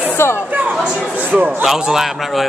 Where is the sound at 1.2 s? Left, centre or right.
Right.